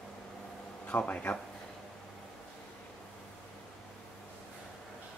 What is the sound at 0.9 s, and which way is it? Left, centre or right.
Speech, left.